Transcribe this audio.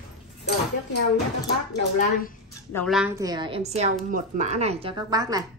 Rồi tiếp theo nhé các bác, đầu lai. Đầu lai thì em sale một mã này cho các bác này.